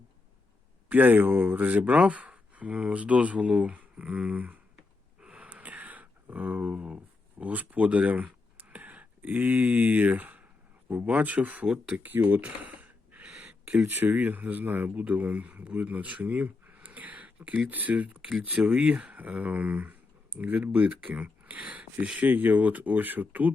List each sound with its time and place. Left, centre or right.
0.9 s speech: right
5.2 s a sound: right
6.7 s speech: right
11.9 s speech: right
12.4 s speech: right
13.2 s a sound: right
13.8 s speech: right
18.2 s speech: centre
18.4 s speech: right
22.2 s speech: right